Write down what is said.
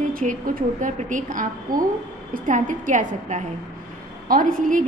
छेद को छोड़कर प्रत्येक आंख को स्थानांतरित किया जा सकता है और इसीलिए।